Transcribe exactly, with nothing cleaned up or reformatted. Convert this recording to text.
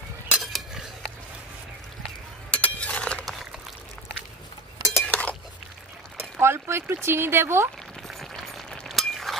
অল্প একটু চিনি দেব।